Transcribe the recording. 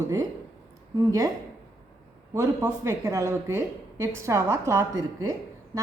இங்கே ஒரு பஃப் வைக்கிற அளவுக்கு எக்ஸ்ட்ராவாக கிளாத் இருக்குது.